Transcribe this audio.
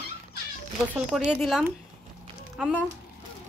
গোসল করিয়ে দিলাম। আম্মু।